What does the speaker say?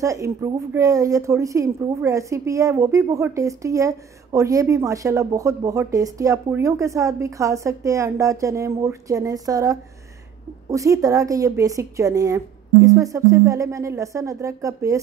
Improved, ये थोड़ी सी improved recipe है, वो भी बहुत टेस्टी है और ये भी माशाल्लाह बहुत बहुत टेस्टी है। आप पूरियों के साथ भी खा सकते हैं, अंडा चने, मुर्ग चने, सारा उसी तरह के ये बेसिक चने हैं। इसमें सबसे पहले मैंने लहसुन अदरक का पेस्ट।